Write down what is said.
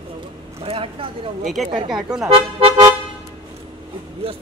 एक एक करके हटो ना।